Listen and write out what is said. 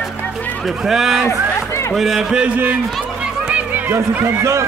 Good pass. Play that vision. Justin comes up.